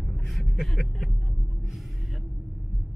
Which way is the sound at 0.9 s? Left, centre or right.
Centre.